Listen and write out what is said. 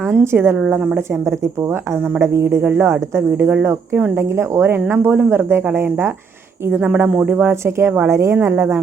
5 ഇതളുള്ള നമ്മുടെ ചെമ്പരത്തിപ്പൂവ് അത് നമ്മുടെ വീടുകളിലോ അടുത്ത വീടുകളിലോ ഒക്കെ ഉണ്ടെങ്കിൽ ഒരെണ്ണം പോലും വെറുതെ കളയണ്ട. ഇത് നമ്മുടെ മുടി വളർച്ചയ്ക്ക് വളരെ നല്ലതാണ്.